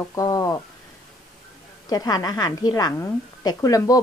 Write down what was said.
ก็ จะทานอาหารที่หลัง แต่คุณลัมโบ้